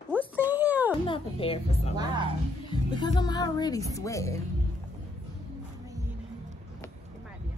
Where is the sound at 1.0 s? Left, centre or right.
Centre.